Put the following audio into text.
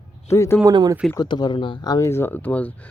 তুমি তো মনে মনে ফিল করতে পারো না আমি তোমার।